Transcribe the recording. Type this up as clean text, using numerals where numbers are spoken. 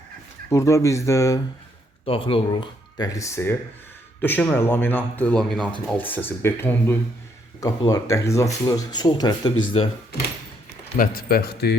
Burada biz də daxil oluruq dəhliz hissəyə. Döşəmə laminatdır, laminatın alt hissəsi betondur. Qapılar dəhlizə açılır. Sol tərəfdə bizdə mətbəxdir.